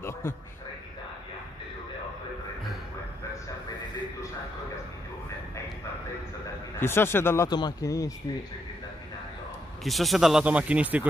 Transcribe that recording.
Chissà se dal lato macchinisti. Chissà se dal lato macchinistico.